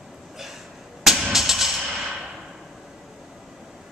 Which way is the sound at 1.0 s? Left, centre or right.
Centre.